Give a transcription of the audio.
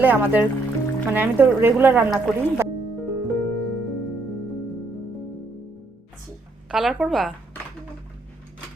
আমাদের মানে আমি তো রেগুলার রান্না করি। কালার করবা?